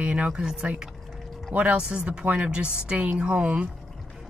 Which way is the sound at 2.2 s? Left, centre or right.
Right.